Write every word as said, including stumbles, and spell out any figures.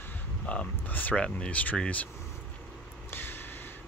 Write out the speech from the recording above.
um, threaten these trees.